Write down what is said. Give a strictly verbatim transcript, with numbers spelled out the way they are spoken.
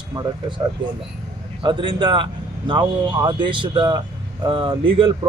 ಮಾಡೋಕ್ಕೆ ಸಾಧ್ಯ ಇಲ್ಲ. ಅದರಿಂದ ನಾವು ಆ ದೇಶದ ಲೀಗಲ್.